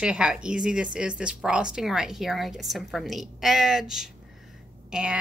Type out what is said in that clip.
Show you how easy this is. This frosting right here, I'm going to get some from the edge.